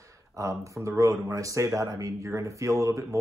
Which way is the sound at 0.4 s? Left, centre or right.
Right.